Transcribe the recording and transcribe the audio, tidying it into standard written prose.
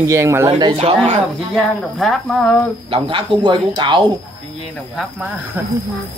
Giang mà lên đây sớm á. Kiên Giang, Đồng Tháp má ơi. Đồng Tháp cũng quê của cậu. Kiên Giang, Đồng Tháp má.